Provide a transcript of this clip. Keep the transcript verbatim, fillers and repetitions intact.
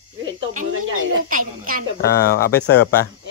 เห็นตบมือกันใหญ่เลย ไก่เหมือนกัน อ่าเอาไปเสิร์ฟไป